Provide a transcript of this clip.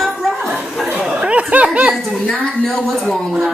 Row. See, I just do not know what's wrong with our.